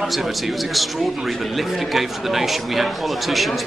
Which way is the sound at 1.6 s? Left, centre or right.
Centre.